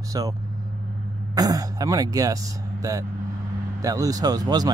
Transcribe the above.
So I'm gonna guess that that loose hose was my